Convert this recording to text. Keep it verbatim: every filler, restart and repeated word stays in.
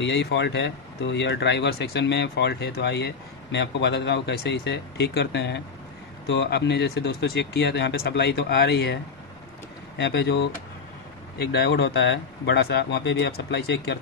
यही फॉल्ट है। तो यह ड्राइवर सेक्शन में फॉल्ट है। तो आइए मैं आपको बता देता हूँ कैसे इसे ठीक करते हैं। तो आपने जैसे दोस्तों चेक किया तो यहाँ पे सप्लाई तो आ रही है। यहाँ पे जो एक डायोड होता है बड़ा सा, वहाँ पे भी आप सप्लाई चेक कर।